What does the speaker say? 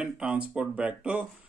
Transport back to.